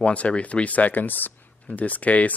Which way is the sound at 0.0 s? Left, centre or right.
Left.